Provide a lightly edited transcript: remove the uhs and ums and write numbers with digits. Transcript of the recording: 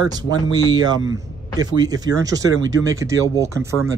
When we, if you're interested and we do make a deal, we'll confirm the